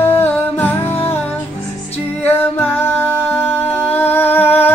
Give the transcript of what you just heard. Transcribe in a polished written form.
Amar, te amar.